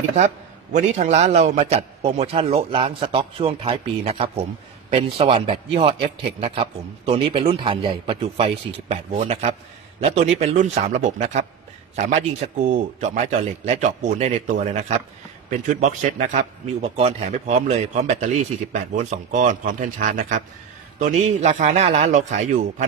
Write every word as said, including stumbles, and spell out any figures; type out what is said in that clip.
ครับ วันนี้ทางร้านเรามาจัดโปรโมชั่นโละล้างสต็อกช่วงท้ายปีนะครับผมเป็นสว่านแบตยี่ห้อ F-Tech นะครับผมตัวนี้เป็นรุ่นถ่านใหญ่ประจุไฟ สี่สิบแปด โวลต์นะครับและตัวนี้เป็นรุ่น สาม ระบบนะครับสามารถยิงสกรูเจาะไม้เจาะเหล็กและเจาะปูนได้ในตัวเลยนะครับเป็นชุด box set นะครับมีอุปกรณ์แถมให้พร้อมเลยพร้อมแบตเตอรี่ สี่สิบแปด โวลต์ สอง ก้อนพร้อมแท่นชาร์จนะครับตัวนี้ราคาหน้าร้านเราขายอยู่